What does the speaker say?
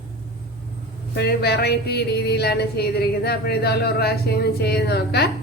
അപ്പോൾ വെറൈറ്റി രീതിയിലാണ് ചെയ്തിരിക്കുന്നത്. അപ്പോൾ ഇതുപോലെ ഒരു പ്രാവശ്യം ചെയ്ത് നോക്കാം.